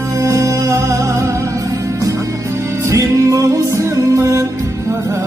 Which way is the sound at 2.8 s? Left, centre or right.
Right.